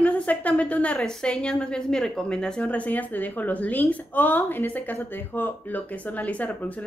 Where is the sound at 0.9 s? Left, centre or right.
Centre.